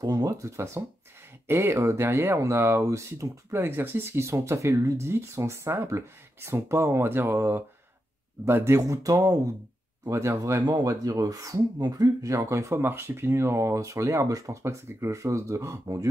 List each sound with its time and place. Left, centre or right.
0.0 s speech: right
8.8 s speech: right
10.6 s speech: right